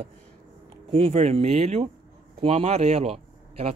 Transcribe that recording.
Com vermelho, com amarelo, ó. Ela